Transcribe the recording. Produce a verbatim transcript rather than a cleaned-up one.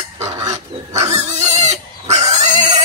(no speech)